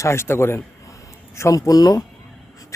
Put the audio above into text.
সাহায্য করেন সম্পূর্ণ।